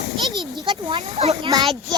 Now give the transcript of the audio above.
깨기 네가 좋아하는 거 아니야? 맞아.